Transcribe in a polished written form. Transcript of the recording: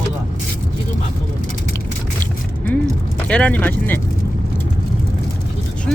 지금 안 먹어. 계란이 맛있네.